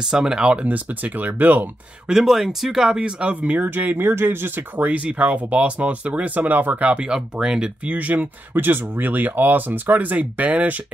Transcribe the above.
Summon out in this particular build. We're then playing 2 copies of Mirrorjade. Mirrorjade is just a crazy powerful boss monster. We're going to summon off our copy of Branded Fusion, which is really awesome. This card is a banish